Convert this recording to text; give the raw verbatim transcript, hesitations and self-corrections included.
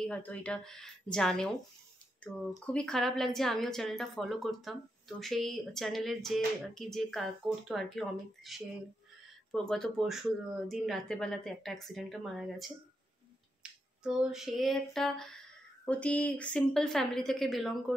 হয়তো এটা জানেও। তো খুবই খারাপ লাগছে, আমিও চ্যানেলটা ফলো করতাম। তো সেই চ্যানেলের যে আর কি যে করতো আর কি অমিত, সে গত পরশু দিন রাত্রেবেলাতে একটা অ্যাক্সিডেন্টে মারা গেছে। তো সে একটা অতি সিম্পল ফ্যামিলি থেকে বিলং।